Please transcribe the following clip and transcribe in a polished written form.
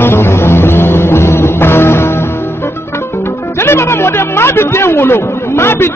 Jeli Baba Mɔden, maa bi den wolo, maa bi.